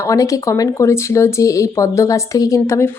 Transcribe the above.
অনেকে কমেন্ট করেছিল যে এই পদ্ম গাছ থেকে কিন্তু আমি